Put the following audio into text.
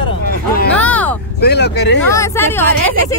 No. Sí, lo quería. No, en serio, es que sí.